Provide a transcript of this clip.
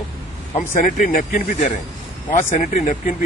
हम sanitary napkin भी दे रहे हैं, 5 सैनिटरी नैपकिन भी।